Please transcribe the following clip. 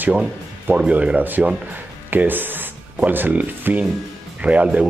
Por biodegradación, que es cuál es el fin real de